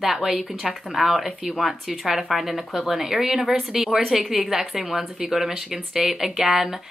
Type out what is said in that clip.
That way you can check them out if you want to try to find an equivalent at your university or take the exact same ones if you go to Michigan State. Again,